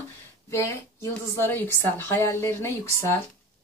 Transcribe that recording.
Ve yıldızlara yüksel, hayallerine yüksel.